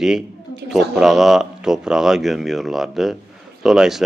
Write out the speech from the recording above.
Toprağa gömüyorlardı. Dolayısıyla